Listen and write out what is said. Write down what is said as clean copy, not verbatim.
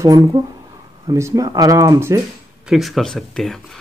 Phone को हम इसमें आराम से फिक्स कर सकते हैं।